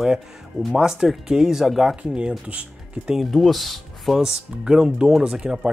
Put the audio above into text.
É o Mastercase H500, que tem duas fãs grandonas aqui na parte